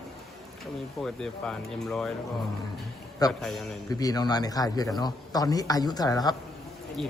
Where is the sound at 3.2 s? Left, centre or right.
Centre.